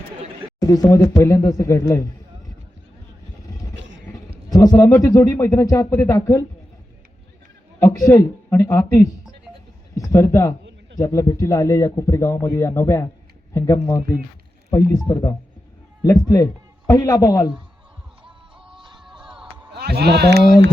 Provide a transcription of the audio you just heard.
दिवसामध्ये पहिल्यांदा असं घडलंय. चला, सलामीची जोडी मैदानाच्या आतमध्ये दाखल, अक्षय आणि आतिश. ही स्पर्धा जी आपल्या भेटीला आले या कोपरे गावामध्ये या नव्या हंगामामध्ये पहिली स्पर्धा. Let's play. पहिला बॉल, पहिला बॉल.